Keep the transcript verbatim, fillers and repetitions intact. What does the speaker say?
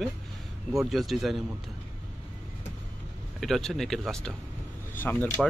Gorgeous ডিজাইনের মধ্যে। এটা হচ্ছে নেকের কাজটা, সামনের পার্ট।